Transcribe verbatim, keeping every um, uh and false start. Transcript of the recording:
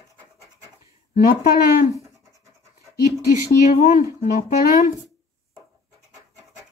Napelem, itt is nyíl van, napelem.